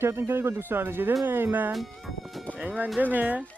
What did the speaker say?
Kertenkele gördük sadece, değil mi Eymen? Eymen, değil mi?